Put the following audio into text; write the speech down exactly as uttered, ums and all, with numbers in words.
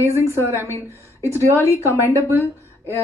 Amazing, sir. I mean, it's really commendable.